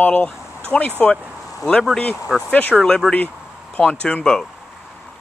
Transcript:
Model 20-foot Liberty or Fisher Liberty pontoon boat.